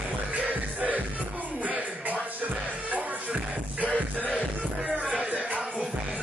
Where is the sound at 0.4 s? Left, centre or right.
Right.